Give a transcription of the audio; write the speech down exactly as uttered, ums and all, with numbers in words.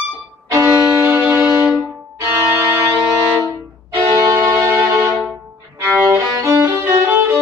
(no speech)